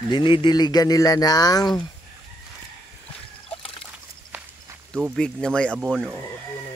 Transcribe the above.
Dinidiligan nila ng tubig na may abono.